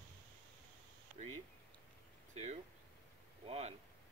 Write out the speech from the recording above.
3, 2, 1.